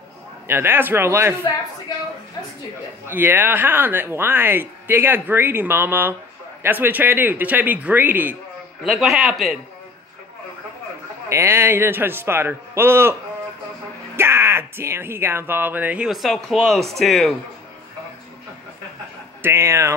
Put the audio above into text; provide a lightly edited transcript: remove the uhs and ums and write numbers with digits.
Now that's real life. 2 laps to go? That's stupid. Yeah, how? Why? They got greedy, Mama. That's what they try to do. They try to be greedy. Look what happened. And he didn't try to spot her. Whoa, whoa, whoa. God damn, he got involved in it. He was so close, too. Damn.